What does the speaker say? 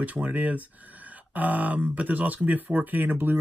Which one it is. But there's also going to be a 4K and a Blu.